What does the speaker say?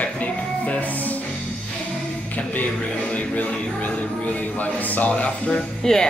Technique this can be really, really, really, really like sought after. Yeah.